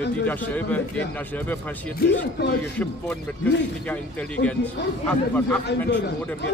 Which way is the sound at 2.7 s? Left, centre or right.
Centre.